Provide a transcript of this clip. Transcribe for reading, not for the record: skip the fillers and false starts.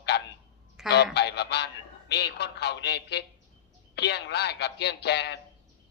กัน ค่ะ ต่อไปประมาณ มีคนเข้าในเพียงไลน์กับเพียงแค่